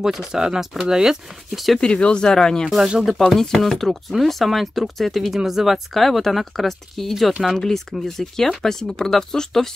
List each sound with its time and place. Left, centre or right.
0.0 s speech: centre
1.8 s speech: centre
2.8 s speech: centre
3.2 s speech: centre